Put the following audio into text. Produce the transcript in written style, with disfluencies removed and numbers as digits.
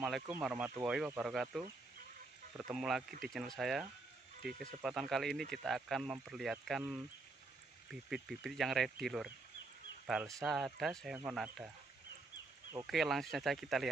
Assalamualaikum warahmatullahi wabarakatuh. Bertemu lagi di channel saya. Di kesempatan kali ini kita akan memperlihatkan bibit-bibit yang ready lur. Balsa ada, sengon ada. Oke, langsung saja kita lihat.